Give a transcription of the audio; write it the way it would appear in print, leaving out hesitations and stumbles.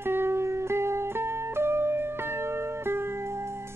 (no speech)